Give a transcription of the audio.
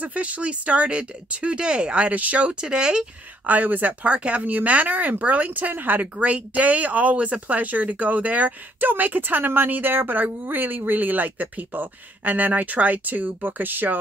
Officially started today. I had a show today. I was at Park Avenue Manor in Burlington, had a great day. Always a pleasure to go there. Don't make a ton of money there, but I really, really like the people. And then I tried to book a show.